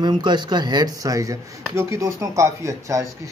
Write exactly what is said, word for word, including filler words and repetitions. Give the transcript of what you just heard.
M का इसका head size है, जो कि दोस्तों काफ़ी अच्छा है। इसकी।